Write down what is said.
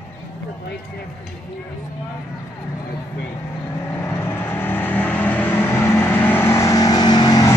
The bikes after the I think.